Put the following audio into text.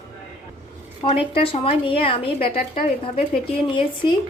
অনেকটা সময় নিয়ে আমি ব্যাটারটা এভাবে ফেটিয়ে নিয়েছি।